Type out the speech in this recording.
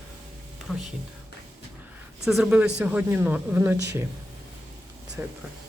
Прохід. Це зробили сьогодні вночі. Цей прохід.